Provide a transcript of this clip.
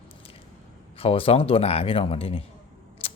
เข้าสองตัวหน้าพี่น้อง บัดทีนี้